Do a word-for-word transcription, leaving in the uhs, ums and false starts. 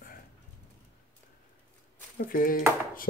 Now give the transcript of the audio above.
Okay.